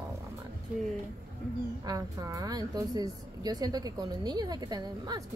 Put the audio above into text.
Madre. Sí. Ajá, entonces yo siento que con los niños hay que tener más cuidado.